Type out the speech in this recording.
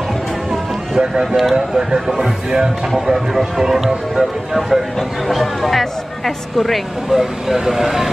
Jaga jarak, jaga kebersihan, semoga virus corona segera lenyap dari bumi Nusantara. Es goreng. Kembalinya dengan.